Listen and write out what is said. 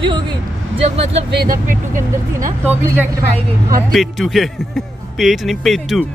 होगी जब मतलब वेदा पेटू के अंदर थी ना, तो भी जैकेट में आई गई थी। पेटू के पेट नहीं पेटू।